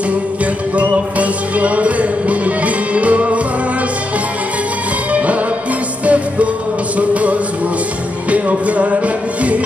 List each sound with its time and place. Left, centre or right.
0.7 s music: right
5.1 s music: right